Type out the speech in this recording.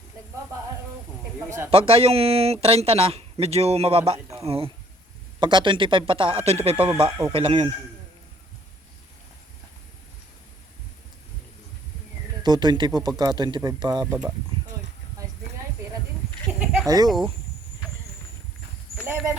Nagbaba ang Yung isa Pagka yung 30 na, medyo mababa. Oo. Pagka 25 pata, 25 pababa, okay lang yun. 220 po pagka 25 pababa. Ayos din nga, pera din. Ay, oo. 11.